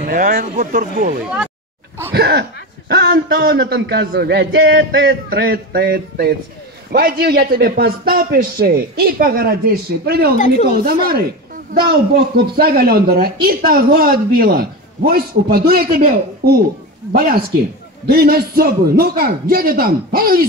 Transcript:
А этот год торт голый. Антона тон козу вядзе, тыц, трыц, тыц, тыц. Вадзіў я цябе па Стаўпішчы і па Гарадзішчы, прывёў на Міколу да Мары, даў Бог купца Галёндара і таго адбіла. Вось упаду я табе у баляскі, да і насцёбаю. Ну-ка, где ты там? А ну иди.